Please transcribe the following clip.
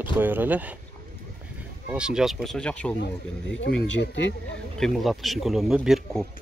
Кое берели. Баасын жазып койсо жакшы болмок экен. 2007, кыймылдаткычтын көлөмү 1 куб.